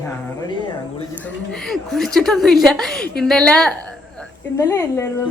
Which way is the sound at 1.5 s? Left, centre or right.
Centre.